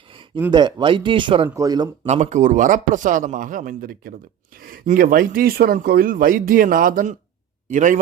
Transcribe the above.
இந்த வைத்தீஸ்வரன் கோயிலும் நமக்கு ஒரு வரப்பிரசாதமாக அமைந்திருக்கிறது. இங்கே வைத்தீஸ்வரன் கோவில் வைத்தியநாதன் இறைவன்.